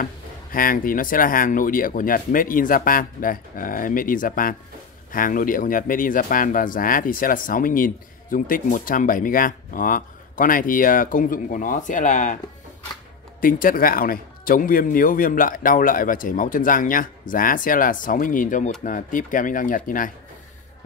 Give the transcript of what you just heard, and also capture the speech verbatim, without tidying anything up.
Hàng thì nó sẽ là hàng nội địa của Nhật, made in Japan. Đây, đấy, made in Japan. Hàng nội địa của Nhật, made in Japan và giá thì sẽ là sáu mươi nghìn, dung tích một trăm bảy mươi gam. Đó. Con này thì công dụng của nó sẽ là tinh chất gạo này, chống viêm níu, viêm lợi, đau lợi và chảy máu chân răng nhá. Giá sẽ là sáu mươi nghìn cho một tip kem đánh răng Nhật như này.